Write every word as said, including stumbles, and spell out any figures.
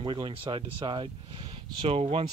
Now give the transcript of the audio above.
Wiggling side to side. So once